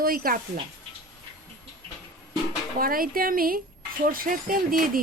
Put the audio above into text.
দই কাতলা। কড়াইতে আমি সর্ষের তেল দিয়ে দিই।